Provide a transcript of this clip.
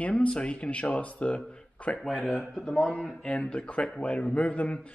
him so he can show us the correct way to put them on and the correct way to remove them.